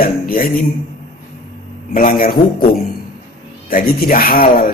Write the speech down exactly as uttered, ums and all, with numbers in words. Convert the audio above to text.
Dia ini melanggar hukum. Tadi tidak halal.